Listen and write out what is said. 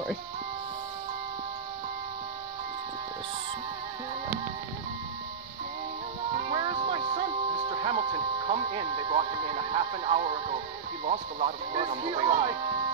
Sorry. Let's do this. Where is my son? Mr. Hamilton, come in. They brought him in a half an hour ago. He lost a lot of blood on the way over.